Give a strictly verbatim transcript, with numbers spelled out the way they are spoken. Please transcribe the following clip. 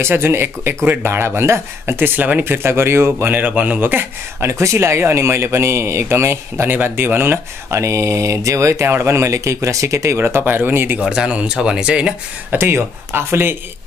पैसा जुन एक एकुरेट भाडाभन्दा अनि त्यसलाई पनि फिर्ता गरियो भनेर भन्नुभयो क्या। अनि खुसी लाग्यो। अनि मैले पनि एकदमै धन्यवाद दिएँ भनौँ न। अनि जे भयो त्यहाँबाट पनि मैले केही कुरा सिकेँ। त्यही भएर तपाईँहरू पनि यदि घर जानुहुन्छ भने चाहिँ होइन, त्यही हो, आफूले।